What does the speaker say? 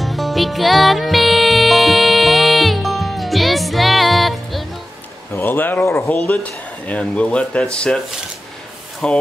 He cut me just like Well, that ought to hold it, and we'll let that set.